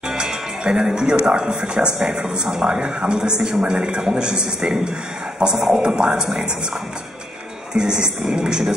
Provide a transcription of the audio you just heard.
Bei einer energieautarken Verkehrsbeeinflussungsanlage handelt es sich um ein elektronisches System, was auf Autobahnen zum Einsatz kommt. Dieses System besteht aus